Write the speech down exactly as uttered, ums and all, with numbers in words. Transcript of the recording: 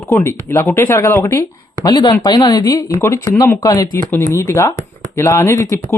కుట్టుకోండి. ఇలా కుట్టేశారు కదా ఒకటి, మళ్ళీ దానిపైన అనేది ఇంకోటి చిన్న ముక్క అనేది తీసుకుని నీట్గా ఇలా అనేది తిప్పుకు.